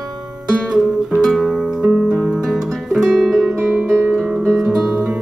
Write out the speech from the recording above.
(no speech)